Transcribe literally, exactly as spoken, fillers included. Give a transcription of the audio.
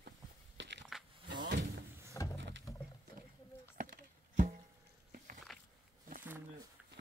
ها؟